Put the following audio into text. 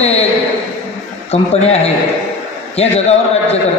कंपन्या आहेत, या जगावर राज्य करतात.